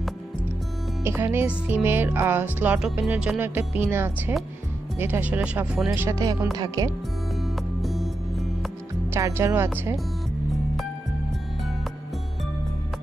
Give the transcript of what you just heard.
এখানে সিমের স্লট ওপেনের জন্য একটা পিন আছে, যেটা আসলে সব ফোনের সাথে এখন থাকে। চার্জারও আছে।